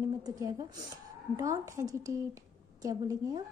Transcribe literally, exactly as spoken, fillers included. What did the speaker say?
में तो क्या आएगा? Don't hesitate. क्या बोलेंगे आप?